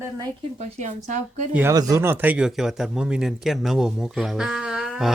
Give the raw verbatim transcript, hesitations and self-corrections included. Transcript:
નાખીને પછી આમ સાફ કરી. એ હવે જૂનો થઈ ગયો કેવા, તાર મમ્મીને ક્યાં નવો મોકલાવે. હા.